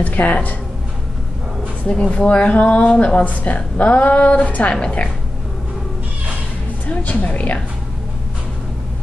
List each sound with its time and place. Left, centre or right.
0.0 s a woman's voice: left
2.0 s a woman's voice: left
6.9 s a woman's voice: left